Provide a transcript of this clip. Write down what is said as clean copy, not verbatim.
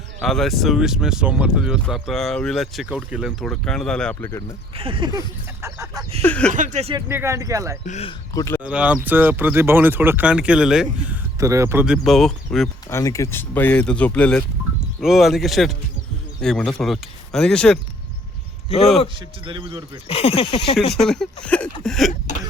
आज आहे 26 मे, सोमवारचा दिवस. आता विला चेकआउट केलं आणि थोडं कांड झालंय आपल्याकडनं. आमच्या शेटने कांड केलाय. कुठलं? तर आमचं प्रदीप भाऊने थोडं कांड केलेलं आहे. तर प्रदीप भाऊ, अनिकेत भाई इथं झोपलेले आहेत. ओ अनिकेत शेठ, एक मिनिट थोडं. अनिकेत शेठ, हो. शेट झाले.